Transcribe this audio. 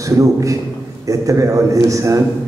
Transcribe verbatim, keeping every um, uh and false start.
سلوك يتبعه الإنسان.